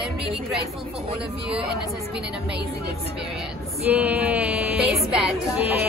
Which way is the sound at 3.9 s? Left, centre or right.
Centre.